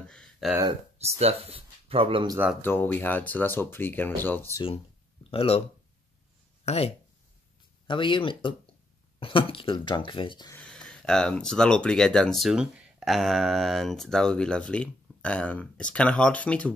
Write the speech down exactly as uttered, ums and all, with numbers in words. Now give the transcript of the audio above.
Uh, stuff, problems that door we had, so that's hopefully getting resolved soon. Hello. Hi. How are you? Oh, little drunk face. Um, so that'll hopefully get done soon, and that will be lovely. Um, it's kinda hard for me to